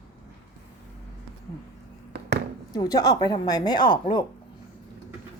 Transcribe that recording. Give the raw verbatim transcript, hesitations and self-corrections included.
หนูจะออกไปทำไมไม่ออกลูก